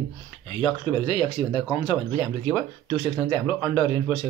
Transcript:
यक्सको value चाहिँ एक्सीभन्दा कम छ भनेपछि हाम्रो के भयो, त्यो सेक्सन चाहिँ हाम्रो अन्डर रेन्फोर्स।